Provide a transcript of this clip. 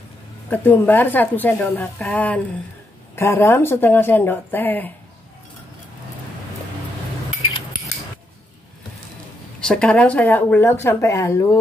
Ketumbar 1 sendok makan. Garam setengah sendok teh. Sekarang saya ulek sampai halus.